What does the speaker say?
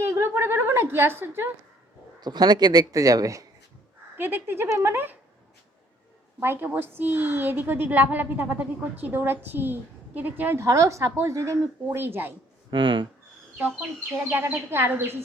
এগুলো পরে বেরোবো নাকি? আশ্চর্য। ওখানে কে দেখতে যাবে? কে দেখতে যাবে মানে? বাইকে বসছি, এদিক ওদিক লাফালাফি ধাপাধাপি করছি, দৌড়াচ্ছি, কে দেখতে যাবে? ধরো সাপোজ যদি আমি পড়ে যাই, তখন ছেঁড়া জায়গাটা থেকে আরো বেশি।